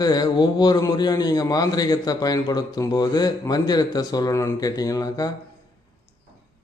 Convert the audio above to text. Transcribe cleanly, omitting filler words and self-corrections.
ஒவ்வொரு முறையும் நீங்கள் மாந்திரிகத்தை பயன்படுத்தும் போது மந்திரத்தை சொல்லணும்னு கேட்டிங்கன்னாக்கா.